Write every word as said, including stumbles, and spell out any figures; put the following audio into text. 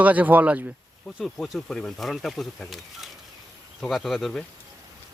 গাছে ফল আসবে? প্রচুর প্রচুর পরিমাণ, ধরনটা প্রচুর থাকবে, থোকা থোকা ধরবে।